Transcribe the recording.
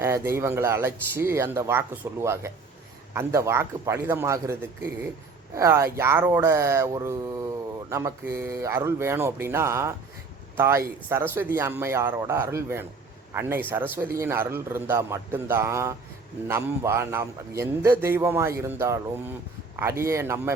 தெய்வங்களை அழைச்சி அந்த வாக்கு சொல்லுவாங்க. அந்த வாக்கு பலிதமாகிறதுக்கு யாரோட ஒரு நமக்கு அருள் வேணும் அப்படின்னா தாய் சரஸ்வதி அம்மையாரோட அருள் வேணும். அன்னை சரஸ்வதியின் அருள் இருந்தால் மட்டும்தான் நம் எந்த தெய்வமாக இருந்தாலும் அடியே நம்ம.